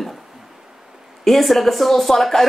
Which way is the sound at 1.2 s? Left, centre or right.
Centre.